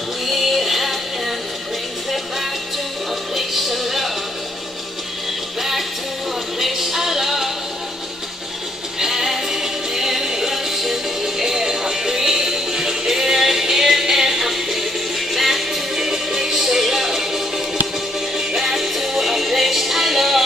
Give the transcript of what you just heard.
We have and it brings me back to a place of love, back to a place I love. Past lingers in the air I breathe, there again, and I feel back to a place of love, back to a place I love.